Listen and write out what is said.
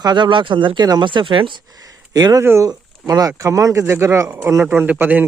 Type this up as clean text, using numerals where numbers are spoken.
Khaja blogs అందరికీ నమస్తే friends. ఈరోజు మన ఖమ్మానికి దగ్గర ఉన్నటువంటి 15